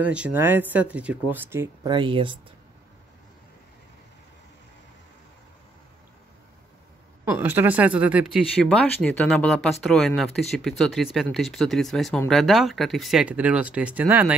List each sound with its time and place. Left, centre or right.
0.0 s speech: centre; by 2.3 s right
7.2 s speech: centre